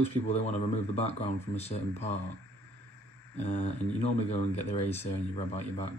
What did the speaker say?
Most people, they want to remove the background from a certain part, and you normally go and get the eraser and you rub out your background.